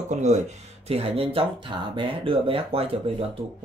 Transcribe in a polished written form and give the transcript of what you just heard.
Con người thì hãy nhanh chóng thả bé, đưa bé quay trở về đoàn tụ.